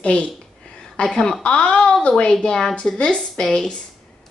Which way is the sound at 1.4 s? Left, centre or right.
Left.